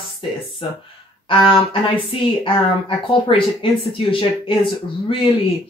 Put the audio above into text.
Justice. And I see a corporation institution is really